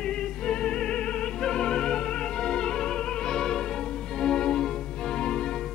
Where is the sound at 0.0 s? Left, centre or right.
Left.